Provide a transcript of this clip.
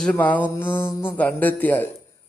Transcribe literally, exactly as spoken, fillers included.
മാകുന്നതെന്ന് കണ്ടെത്തിയാൽ.